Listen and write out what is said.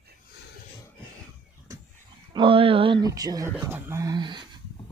ओए ओए नीचे से दिखाना है।